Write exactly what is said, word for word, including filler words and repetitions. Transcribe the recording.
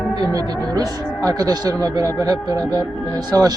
ümit ediyoruz. Arkadaşlarımla beraber hep beraber e, savaş.